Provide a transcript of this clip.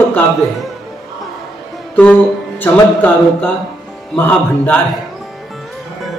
काव्य है तो चमत्कारों का महाभंडार है।